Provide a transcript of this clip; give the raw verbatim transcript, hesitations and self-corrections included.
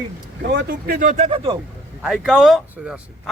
गवत उपटीत होता का तो? ऐका हो.